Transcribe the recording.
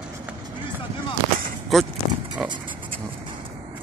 Coach.